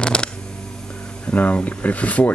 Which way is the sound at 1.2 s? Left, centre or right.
Left.